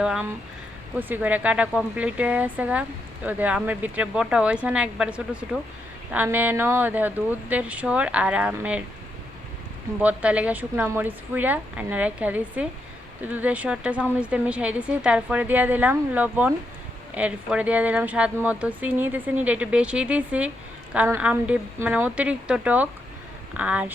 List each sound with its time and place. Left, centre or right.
0.0 s a woman's voice: centre
10.0 s a woman's voice: centre